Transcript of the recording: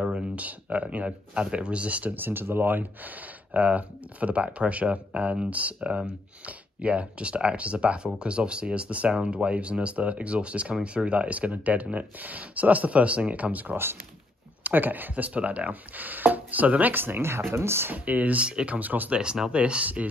And you know, add a bit of resistance into the line for the back pressure, and yeah, just to act as a baffle, because obviously as the sound waves and as the exhaust is coming through that, it's going to deaden it. So that's the first thing it comes across. Okay, let's put that down. So the next thing happens is it comes across this. Now this is